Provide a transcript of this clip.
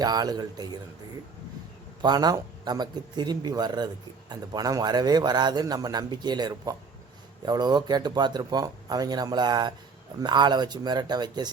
ஆளுகள்கிட்ட இருந்து பணம் நமக்கு திரும்பி வர்றதுக்கு, அந்த பணம் வரவே வராதுன்னு நம்ம நம்பிக்கையில் இருப்போம். எவ்வளவோ கேட்டு பார்த்துருப்போம். அவங்க நம்மளை ஆளை வச்சு மிரட்ட வைக்க.